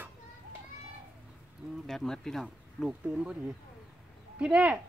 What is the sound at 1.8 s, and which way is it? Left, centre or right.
Speech, centre.